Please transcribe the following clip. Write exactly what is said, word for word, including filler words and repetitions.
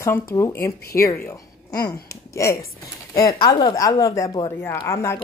Come through Imperial. Mm, yes. And I love, I love that butter, y'all. I'm not